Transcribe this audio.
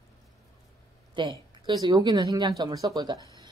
네. 그래서 여기는 생장점을 썼고, 그러니까.